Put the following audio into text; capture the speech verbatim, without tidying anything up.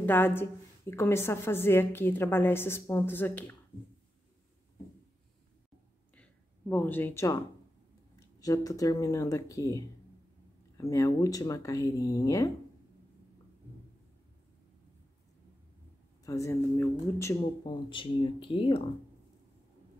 E começar a fazer aqui, trabalhar esses pontos aqui, ó. Bom, gente, ó, já tô terminando aqui a minha última carreirinha, fazendo meu último pontinho aqui, ó.